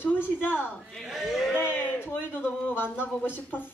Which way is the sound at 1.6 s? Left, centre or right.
Left.